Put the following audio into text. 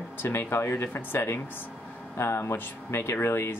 to make all your different settings, which make it really easy.